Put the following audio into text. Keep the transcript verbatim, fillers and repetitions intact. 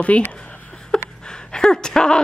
Her tongue.